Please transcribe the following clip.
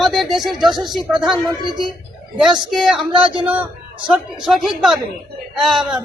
আমাদের দেশের যশস্বী প্রধানমন্ত্রীজি দেশকে আমরা যেন সঠিকভাবে।